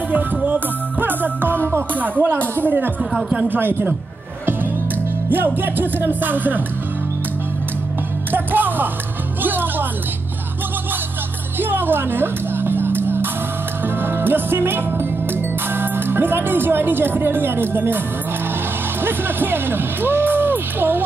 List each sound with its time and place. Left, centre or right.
0.1 s music: right
5.3 s music: right
8.3 s music: right
11.6 s music: right
15.7 s speech: right
19.0 s speech: right